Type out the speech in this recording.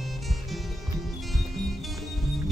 (no speech)